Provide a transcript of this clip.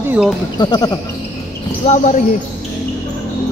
Diyog. Lama rin eh.